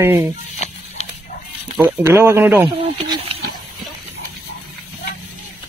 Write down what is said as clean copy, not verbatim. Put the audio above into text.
Ay. Galaw ko dong.